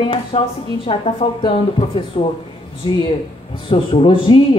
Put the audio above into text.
Achar o seguinte, está faltando professor de sociologia,